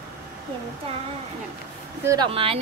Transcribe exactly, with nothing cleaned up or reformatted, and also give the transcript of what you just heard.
เห็นจ้า เนี่ยคือดอกไม้